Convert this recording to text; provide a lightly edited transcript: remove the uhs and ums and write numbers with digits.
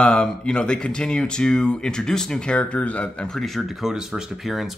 You know, they continue to introduce new characters. I'm pretty sure Dakota's first appearance